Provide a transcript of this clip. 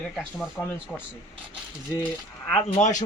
Customer comments করছে যে আর 900।